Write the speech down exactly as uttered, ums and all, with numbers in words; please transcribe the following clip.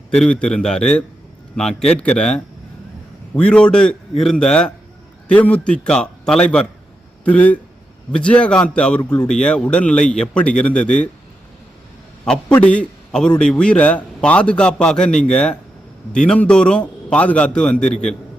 தெரிவித்திருந்தார். நான் கேட்கிறேன், உயிரோடு இருந்த தேமுதிக தலைவர் திரு விஜயகாந்த் அவர்களுடைய உடல்நிலை எப்படி இருந்தது? அப்படி அவருடைய உயிரை பாதுகாப்பாக நீங்கள் தினம்தோறும் பாதுகாத்து வந்தீர்கள்.